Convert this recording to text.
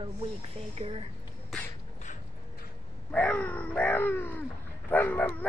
Weak faker.